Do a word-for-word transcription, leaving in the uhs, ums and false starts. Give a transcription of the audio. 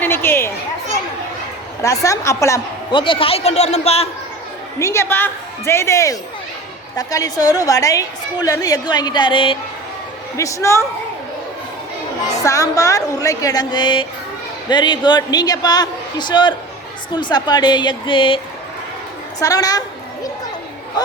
இன்னைக்கு? ரசம், அப்பளம். ஓகே, காய் கொண்டு வரணும்ப்பா. நீங்கப்பா? ஜெயதேவ் தக்காளி சோறு, வடை, ஸ்கூல்லேருந்து எக்கு வாங்கிட்டாரு. விஷ்ணு சாம்பார், உருளைக்கிழங்கு. Very good. நீங்கப்பா? கிஷோர் ஸ்கூல் சாப்பாடு, எக்கு. சரவணா?